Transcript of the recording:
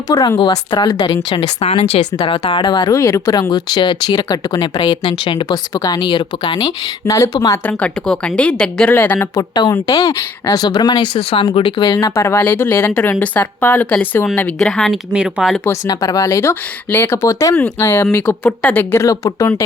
ఎరుపు రంగు వస్త్రాలు ధరించండి. స్నానం చేసిన తర్వాత ఆడవారు ఎరుపు రంగు చీర కట్టుకునే ప్రయత్నం చేయండి. పసుపు కానీ ఎరుపు కానీ, నలుపు మాత్రం కట్టుకోకండి. దగ్గరలో ఏదన్నా పుట్ట ఉంటే సుబ్రహ్మణ్యేశ్వర స్వామి గుడికి వెళ్ళినా పర్వాలేదు, లేదంటే రెండు సర్పాలు కలిసి ఉన్న విగ్రహానికి మీరు పాలు పోసినా పర్వాలేదు. లేకపోతే మీకు పుట్ట దగ్గరలో పుట్ట ఉంటే.